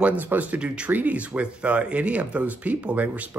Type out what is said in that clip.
Wasn't supposed to do treaties with any of those people. They were supposed